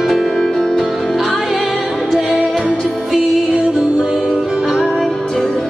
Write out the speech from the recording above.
I am dead to feel the way I do.